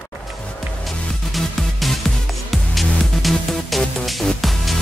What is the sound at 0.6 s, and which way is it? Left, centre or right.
Music, centre.